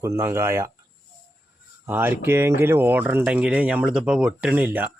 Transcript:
കുന്നങ്കായ. ആർക്കെങ്കിലും ഓർഡർ ഉണ്ടെങ്കിൽ നമ്മളിതിപ്പോൾ വെട്ടണില്ല.